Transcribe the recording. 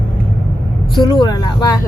สูรู้แล้วล่ะว่า